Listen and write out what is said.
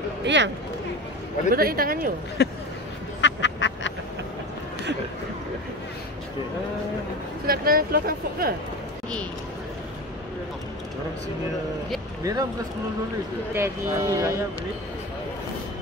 Yang. Berat ni tangan you. So nak kena keluarkan fork ke? Orang sini. Merah bukan $10 ke? Daddy. Raya beli.